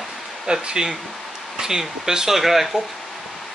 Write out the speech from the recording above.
Het ging best wel gelijk op.